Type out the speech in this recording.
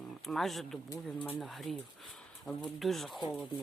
Майже добу він мене грів. Бо дуже холодно.